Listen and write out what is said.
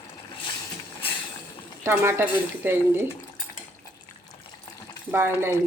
టమాటా ఉడికిపోయింది, బాయిల్ అయింది.